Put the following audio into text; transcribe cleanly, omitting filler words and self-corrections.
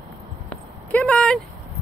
Come on.